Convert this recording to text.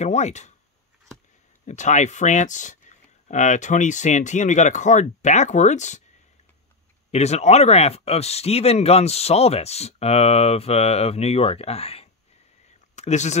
And white. Ty France, Tony Santillan. We got a card backwards. It is an autograph of Steven Gonsalves of New York. This is